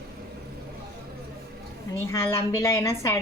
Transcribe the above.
आणि हा लांबीला आहे ना.